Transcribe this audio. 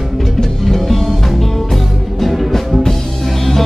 (no speech)